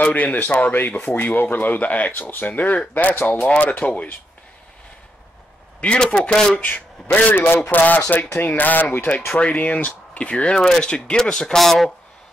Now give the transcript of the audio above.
Load in this RV before you overload the axles. And there, that's a lot of toys. Beautiful coach, very low price, $18,900. We take trade-ins. If you're interested, give us a call.